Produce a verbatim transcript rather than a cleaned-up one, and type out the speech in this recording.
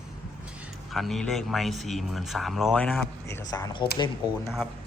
คันนี้เลขไมล์สี่หมื่นสามร้อยนะครับ เอกสารครบเล่มโอนนะครับ